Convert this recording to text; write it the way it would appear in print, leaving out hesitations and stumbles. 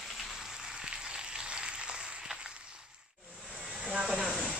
Kaya ako na.